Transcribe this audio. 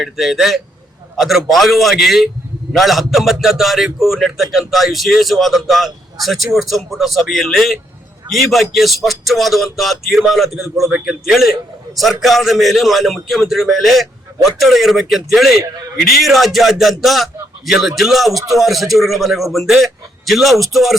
ನಡೀತಾ ಇದೆ. ಅದರ ಭಾಗವಾಗಿ ನಾಳೆ 19ನೇ ತಾರೀಕು ನಡೀತಕ್ಕಂಥ ವಿಶೇಷವಾದಂತಹ ಸಚಿವ ಸಂಪುಟ ಸಭೆಯಲ್ಲಿ ಈ ಬಗ್ಗೆ ಸ್ಪಷ್ಟವಾದಂತಹ ತೀರ್ಮಾನ ತೆಗೆದುಕೊಳ್ಳಬೇಕಂತೇಳಿ, ಸರ್ಕಾರದ ಮೇಲೆ, ಮಾನ್ಯ ಮುಖ್ಯಮಂತ್ರಿಗಳ ಮೇಲೆ ಒತ್ತಡ ಇರಬೇಕಂತೇಳಿ ಇಡೀ ರಾಜ್ಯಾದ್ಯಂತ ಜಿಲ್ಲಾ ಉಸ್ತುವಾರಿ ಸಚಿವರುಗಳ ಮನೆಗಳ ಮುಂದೆ ಜಿಲ್ಲಾ ಉಸ್ತುವಾರಿ.